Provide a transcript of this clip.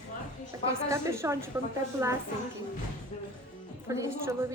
Такий з капюшончиком теплесенький. Фліс чоловічий.